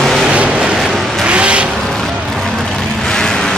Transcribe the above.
(no speech)